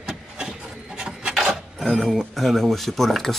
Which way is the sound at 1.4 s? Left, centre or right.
Centre.